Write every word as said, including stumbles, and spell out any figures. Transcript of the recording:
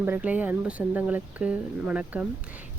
நண்பர்களே, அன்பு சொந்தங்களுக்கு வணக்கம்.